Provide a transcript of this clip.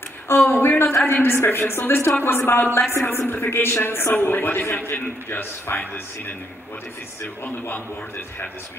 Oh, we're not adding description. So this talk was about lexical simplification solely. What if you didn't just find the synonym? What if it's the only one word that had this meaning?